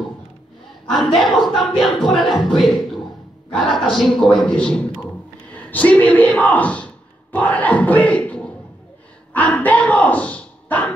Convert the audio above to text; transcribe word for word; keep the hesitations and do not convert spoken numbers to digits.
Andemos también por el Espíritu. Gálatas cinco veinticinco. Si vivimos por el Espíritu, andemos también.